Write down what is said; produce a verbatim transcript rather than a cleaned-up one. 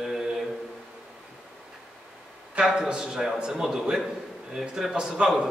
Karty rozszerzające, moduły, które pasowały do